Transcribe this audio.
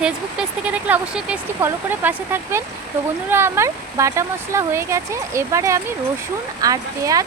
Facebook page থেকে দেখলে অবশ্যই পেজটি ফলো করে পাশে থাকবেন। তো বন্ধুরা, আমার বাটা মশলা হয়ে গেছে। এবারে আমি রসুন আর পেঁয়াজ।